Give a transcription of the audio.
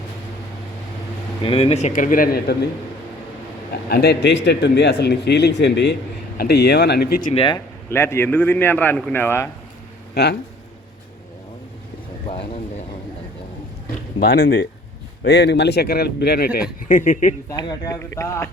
నేను తిన్న చక్కెర బిర్యానీ ఎట్టుంది? అంటే టేస్ట్ ఎట్టుంది? అసలు నీ ఫీలింగ్స్ ఏంటి? అంటే ఏమని అనిపించిందా, లేకపోతే ఎందుకు తిన్నాను రా అనుకున్నావా? ఆ? బాగానే ఉంది. బాగానే ఉంది. ఏ నీకు మళ్ళీ చక్కెర కలిపి బిర్యానీ పెట్టే. ఈసారి.